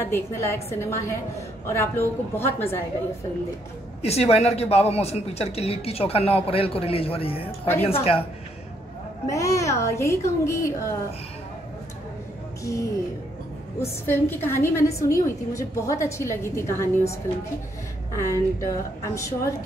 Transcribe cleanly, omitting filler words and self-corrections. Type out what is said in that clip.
देखने लायक सिनेमा है और आप लोगों को बहुत मज़ा आएगा ये फिल्म देख के। इसी बैनर की बाबा मोशन पिक्चर की लिट्टी चोखा 9 अप्रैल को रिलीज हो रही है, ऑडियंस क्या? मैं यही कहूँगी कि उस फिल्म की कहानी मैंने सुनी हुई थी, मुझे बहुत अच्छी लगी थी कहानी उस फिल्म की, and I am sure.